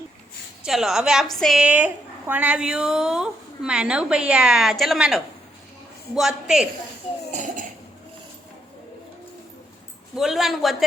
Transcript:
ચલો, હવે આપશે કોણ આવ્યું? માનવ ભૈયા. ચલો માનવ, 72 બોલવાનું, 72.